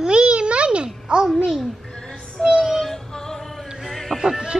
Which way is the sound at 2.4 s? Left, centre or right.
Centre.